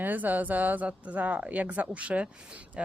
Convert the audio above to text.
Jak za uszy.